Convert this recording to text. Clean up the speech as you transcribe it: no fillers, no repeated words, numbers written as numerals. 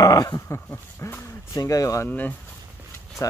생각이 많네. 자.